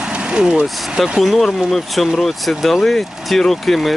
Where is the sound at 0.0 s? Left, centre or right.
Centre.